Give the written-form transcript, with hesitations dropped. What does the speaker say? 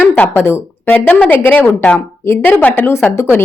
తప్పదు. పెద్దమ్మ దగ్గరే ఉంటాం. ఇద్దరు బట్టలు సర్దుకొని.